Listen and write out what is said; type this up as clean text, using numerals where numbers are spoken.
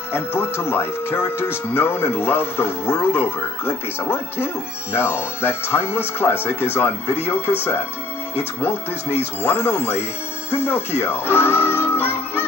And brought to life characters known and loved the world over. Good piece of wood, too. Now, that timeless classic is on video cassette. It's Walt Disney's one and only Pinocchio.